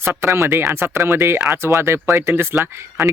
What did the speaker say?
17मध्ये आणि 17मध्ये आज वादळ पळताना दिसला आणि.